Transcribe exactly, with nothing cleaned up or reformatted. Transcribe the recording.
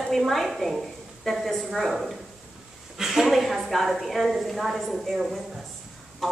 We might think that this road only has God at the end and that God isn't there with us.